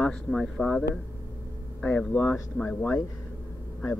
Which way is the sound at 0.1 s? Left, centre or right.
Centre.